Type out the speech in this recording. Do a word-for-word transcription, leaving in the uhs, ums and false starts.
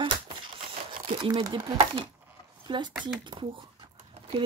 Ils mettent des petits plastiques pour que les